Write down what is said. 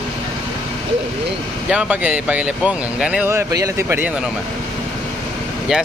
Llama para que le pongan. Gané $2, pero ya le estoy perdiendo nomás. Ya.